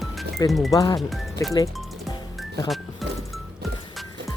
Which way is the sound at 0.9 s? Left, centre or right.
Centre.